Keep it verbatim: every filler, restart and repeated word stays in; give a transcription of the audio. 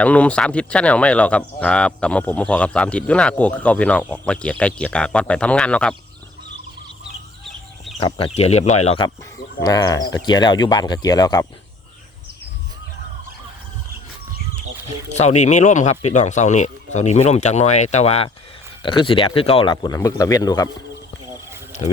งหนุ่มสามทิศ Channel ไม่หรอกครับครับกลับมาผมมาพอกับสามทิศอยู่หน้าโกคือเก่าพี่น้องออกมาเกียร์ไก่เกียร์กาก่อนไปทำงานเนาะครับ ครับกะเกียร์เรียบร้อยแล้วครับน่ากะเกียร์แล้วอยู่บ้านกะเกียร์แล้วครับ เสาร์นี้มีร่มครับพี่น้องเสาร์นี้เสาร์นี้มีร่มจักหน่อยแต่ว่า ก็คือสีแดดคือเก่าล่ะพุ่นน่ะเบิ่งตะเวนดูครับ